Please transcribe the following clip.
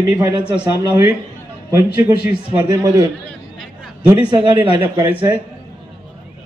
सेमीफायनलचा सामना होईल. पंचकोशी स्पर्धेमधून दोन्ही संघांनी लाईनअप करायचं आहे.